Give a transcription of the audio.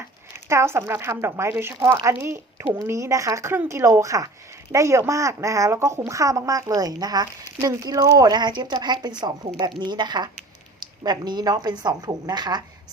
กาวสำหรับทำดอกไม้โดยเฉพาะอันนี้ถุงนี้นะคะ ครึ่งกิโลค่ะ ได้เยอะมากนะคะ แล้วก็คุ้มค่ามากๆเลยนะคะ1กิโลนะคะเจี๊ยบจะแพ็คเป็น2ถุงแบบนี้นะคะ แบบนี้เนาะเป็น2ถุงนะคะ